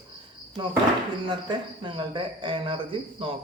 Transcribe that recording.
നോക്കാം, ഇന്നത്തെ നിങ്ങളുടെ എനർജി നോക്കാം.